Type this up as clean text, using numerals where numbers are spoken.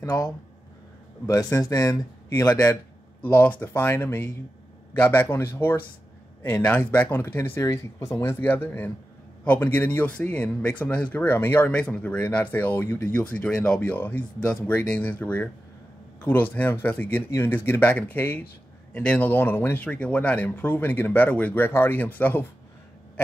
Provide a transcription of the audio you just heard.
And all. But since then, he let that loss define him, and he got back on his horse. And now he's back on the Contender Series. He put some wins together and hoping to get in the UFC and make something of his career. I mean, he already made something of his career. And not to say, oh, the UFC is your end all be all. He's done some great things in his career. Kudos to him, especially even just getting back in the cage and then going on a winning streak and whatnot, and improving and getting better. Where Greg Hardy himself